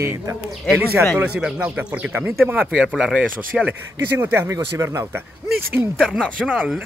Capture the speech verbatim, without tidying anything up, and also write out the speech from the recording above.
Felices a todos los cibernautas, porque también te van a apoyar por las redes sociales. ¿Qué dicen ustedes, amigos cibernautas? Miss Internacional.